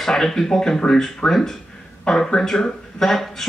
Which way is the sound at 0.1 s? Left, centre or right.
Centre.